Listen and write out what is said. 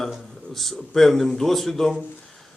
З певним досвідом.